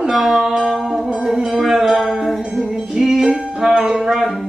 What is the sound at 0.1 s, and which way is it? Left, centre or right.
Music, centre.